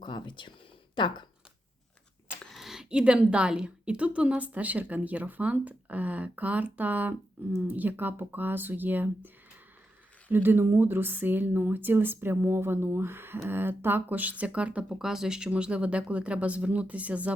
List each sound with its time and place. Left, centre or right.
2.5 s a sound: centre
2.9 s speech: right
14.9 s speech: centre
15.4 s speech: right